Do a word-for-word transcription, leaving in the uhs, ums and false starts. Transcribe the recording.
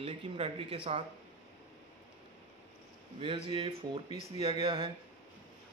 गले की एम्ब्रॉयडरी के साथ। व्यूअर्स, ये फोर पीस दिया गया है।